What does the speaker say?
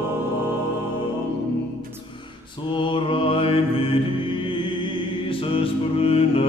So rein wie dieses Brünnlein.